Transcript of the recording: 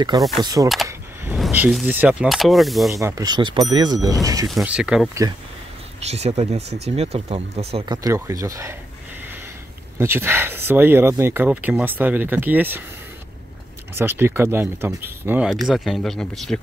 Коробка 40, 60 на 40 должна. Пришлось подрезать даже чуть-чуть, потому что все коробки 61 сантиметр, там до 43 идет. Значит, свои родные коробки мы оставили как есть, со штрих-кодами. Там, ну, обязательно они должны быть штрих.